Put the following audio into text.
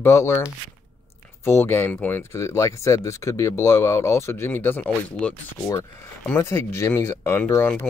Butler, full game points, because like I said, this could be a blowout. Also, Jimmy doesn't always look to score. I'm going to take Jimmy's under on points.